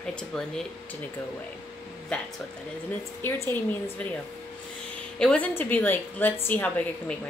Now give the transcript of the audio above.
Tried to blend it, didn't go away. That's what that is, and it's irritating me in this video. It wasn't to be like, let's see how big I can make my